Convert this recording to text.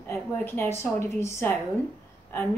Working outside of his zone and